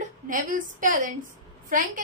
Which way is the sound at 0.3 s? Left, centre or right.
Right.